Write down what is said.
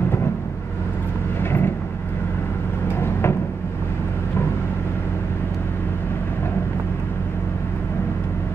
(no speech)